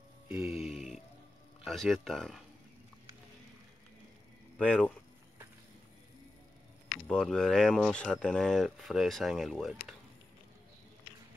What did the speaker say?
Y así están. Pero volveremos a tener fresa en el huerto.